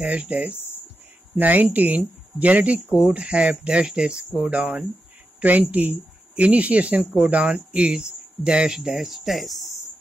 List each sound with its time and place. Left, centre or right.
0.0 s speech: right
7.2 s speech: right
8.7 s speech: centre